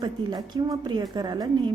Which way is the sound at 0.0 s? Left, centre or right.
Centre.